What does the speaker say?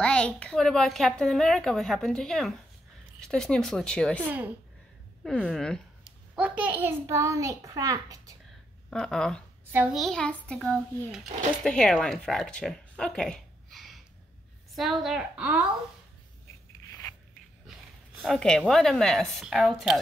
Leg. What about Captain America? What happened to him? Что с ним случилось? Look at his bone, it cracked. Uh-oh. So he has to go here. Just a hairline fracture. Okay. So they're all... Okay, what a mess, I'll tell